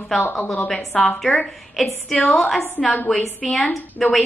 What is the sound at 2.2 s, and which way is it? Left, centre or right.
A woman's voice, centre.